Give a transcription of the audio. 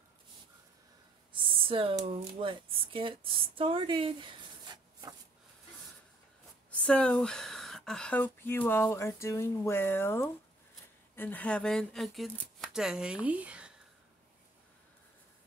So let's get started. So I hope you all are doing well and having a good day.